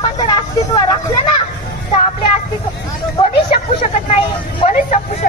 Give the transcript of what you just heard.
आपण जर अस्तित्व राखलं ना तर आपले अस्तित्व कोणीच संपू शकत नाही, कोणीच संपू शकत.